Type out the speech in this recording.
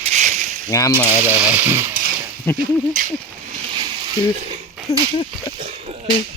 งามเหรอ